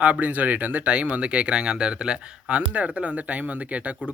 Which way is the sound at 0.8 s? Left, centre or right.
Right.